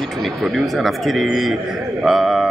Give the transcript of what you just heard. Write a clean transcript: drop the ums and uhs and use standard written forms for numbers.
Ni producer nafikiri.